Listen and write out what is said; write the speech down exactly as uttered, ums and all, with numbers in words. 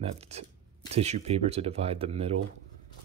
That tissue paper to divide the middle.